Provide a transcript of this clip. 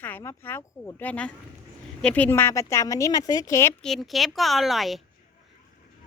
ขายมะพร้าวขูดด้วยนะ ยายพินมาประจำวันนี้มาซื้อเคฟกินเคฟก็อร่อย